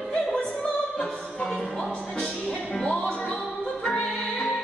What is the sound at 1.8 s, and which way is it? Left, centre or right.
Music, left.